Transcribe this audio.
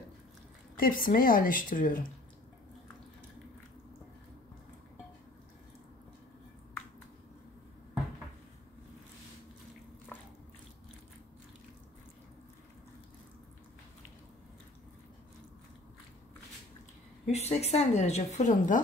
Tepsime yerleştiriyorum. 180 derece fırında.